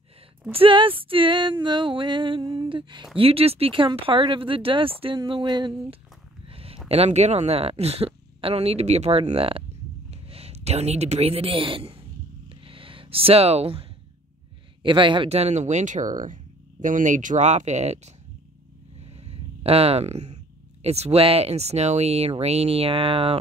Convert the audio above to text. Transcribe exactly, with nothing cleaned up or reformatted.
Dust in the wind. You just become part of the dust in the wind. And I'm good on that. I don't need to be a part of that. Don't need to breathe it in. So, if I have it done in the winter, then when they drop it, um, it's wet and snowy and rainy out.